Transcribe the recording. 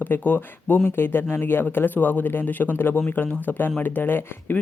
ಬೇಕು. ಭೂಮಿಕಾ ಇದ್ದರೆ ನನಗೆ ಯಾವ ಕೆಲಸವೂ ಆಗುವುದಿಲ್ಲ ಎಂದು ಶಕುಂತಲಾ ಭೂಮಿಕಾಳನ್ನು ಹೊಸ ಪ್ಲಾನ್ ಮಾಡಿದ್ದಾಳೆ.